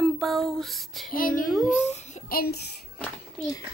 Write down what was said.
Rainbows too. And.